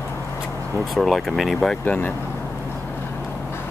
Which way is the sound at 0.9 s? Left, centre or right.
Centre.